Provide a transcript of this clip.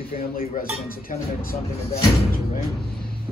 Family residence, a tenement, something of that nature, right?